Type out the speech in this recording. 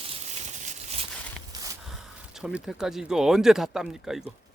저 밑에까지 이거 언제 다 땁니까 이거.